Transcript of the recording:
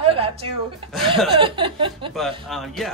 That too. But yeah.